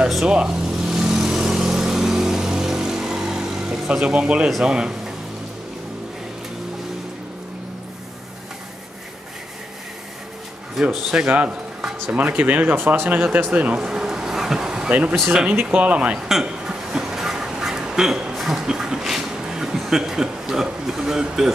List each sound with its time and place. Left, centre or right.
0.3 s vehicle: centre
4.5 s speech: centre
11.2 s speech: centre
14.9 s speech: centre
16.2 s speech: centre
16.4 s duck: centre